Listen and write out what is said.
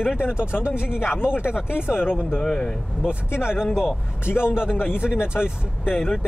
이럴 때는 또 전동식 기계 안 먹을 때가 꽤 있어요, 여러분들. 뭐 습기나 이런 거, 비가 온다든가 이슬이 맺혀 있을 때 이럴 때.